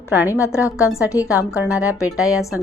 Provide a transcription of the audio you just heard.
प्राणीमात्र हक्कांसाठी काम करणाऱ्या पेटा या.